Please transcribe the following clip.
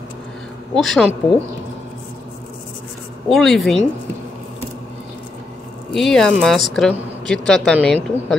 O shampoo, o leave-in e a máscara de tratamento, a